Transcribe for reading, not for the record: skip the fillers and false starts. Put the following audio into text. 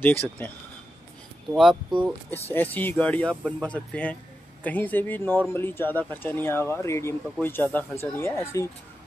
देख सकते हैं। तो आप इस ऐसी गाड़ी आप बनवा सकते हैं कहीं से भी, नॉर्मली ज़्यादा खर्चा नहीं आएगा, रेडियम का कोई ज़्यादा खर्चा नहीं है। ऐसी।